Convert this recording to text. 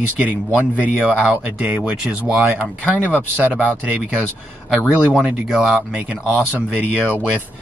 Getting one video out a day, which is why I'm kind of upset about today, because I really wanted to go out and make an awesome video with